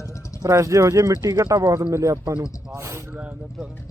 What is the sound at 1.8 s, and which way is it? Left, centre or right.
Speech, right.